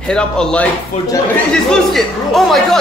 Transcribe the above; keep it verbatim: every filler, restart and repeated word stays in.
Hit up a like for Jack. He's losing it! Oh my god!